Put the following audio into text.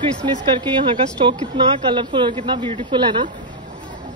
Christmas करके यहाँ का स्टॉक कितना कलरफुल और कितना ब्यूटीफुल है ना।